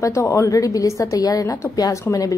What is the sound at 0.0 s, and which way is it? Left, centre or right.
A woman's voice, left.